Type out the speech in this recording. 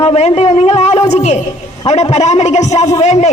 വേണ്ടയോ? നിങ്ങൾ ആലോചിക്കേ. അവിടെ പാരാമെഡിക്കൽ സ്റ്റാഫ് വേണ്ടേ?